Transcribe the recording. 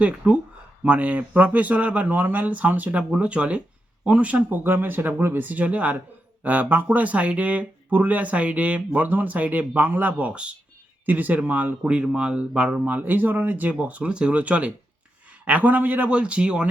একটু মানে প্রফেশনাল বা normal sound set আপগুলো চলে, অনুষ্ঠান প্রোগ্রামের সেট আপগুলো বেশি চলে। আর বাঁকুড়া সাইডে, পুরুলিয়া সাইডে, বর্ধমান সাইডে বাংলা বক্স, 30-এর মাল, 20-র মাল, 12-র মাল, এই ধরনের যে বক্সগুলো সেগুলো চলে। এখন আমি যেটা বলছি, অনেক।